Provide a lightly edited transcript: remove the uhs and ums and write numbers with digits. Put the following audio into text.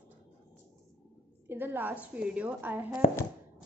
In the last video I have